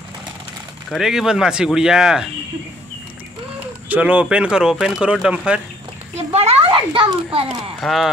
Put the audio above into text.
करेगी बदमाशी गुड़िया। चलो ओपन करो, ओपन करो डंपर। ये बड़ा वाला डंपर है। हाँ।